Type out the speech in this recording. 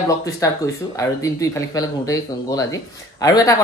ব্লগটো start কৰিছোঁ আৰু দিনটো ইফালে সিফালে ঘূৰোঁতেই গ'ল আজি। আৰু এটা।